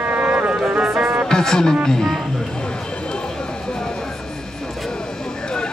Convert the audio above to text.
Peselengi.